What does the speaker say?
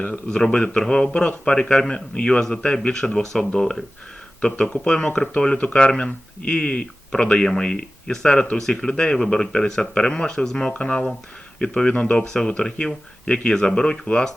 Зробити торговий оборот в парі Karmine USDT більше 200 доларів. Тобто купуємо криптовалюту Karmine і продаємо її. І серед усіх людей виберуть 50 переможців з мого каналу, відповідно до обсягу торгів, які заберуть власне.